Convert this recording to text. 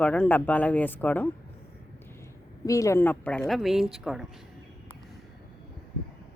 డబ్బాలో వేసుకోవడం, వీలున్నప్పుడల్లా వేయించుకోవడం.